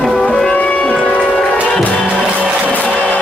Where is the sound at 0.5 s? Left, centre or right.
Left.